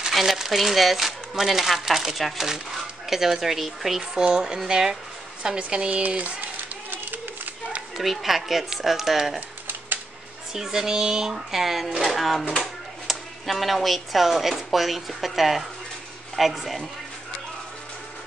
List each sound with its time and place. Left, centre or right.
0.1 s speech: centre
4.2 s speech: right
5.6 s speech: right
6.0 s a sound: right
8.0 s speech: centre
10.5 s speech: centre